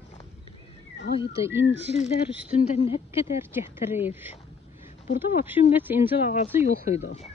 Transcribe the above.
Hayda, incillər üstündə nə qədər gətirib. Burada vəbşi ümumiyyətcə incil ağacı yox idi.